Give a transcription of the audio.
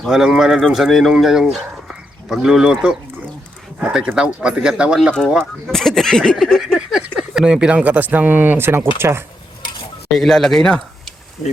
Manang mana doon sa ninong niya yung pagluluto. Pati katawan nakuha. Ano yung pinangkatas ng sinangkutsa? Ilalagay na.